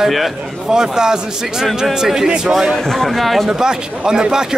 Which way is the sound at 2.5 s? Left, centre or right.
Centre.